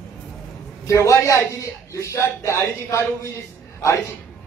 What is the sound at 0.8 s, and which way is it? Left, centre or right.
A man's voice, left.